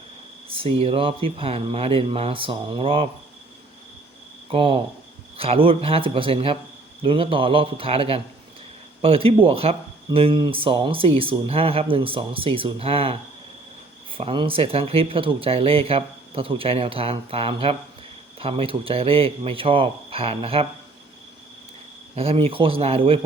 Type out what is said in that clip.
4 รอบที่ผ่านมาเด่นมา 2 รอบ ก็ขารูด 50%ครับลุ้นกันต่อรอบสุดท้ายแล้วกัน เปิดที่บวกครับ 12405 ครับ 12405 ฟังเสร็จทั้งคลิปถ้าถูกใจเลขครับ ถ้าถูกใจแนวทางตามครับ ถ้าไม่ถูกใจเลขไม่ชอบผ่านนะครับ และถ้ามีโฆษณาด้วย